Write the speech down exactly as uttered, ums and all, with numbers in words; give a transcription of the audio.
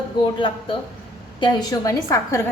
गोड लागतं त्या हिशोबाने साखर.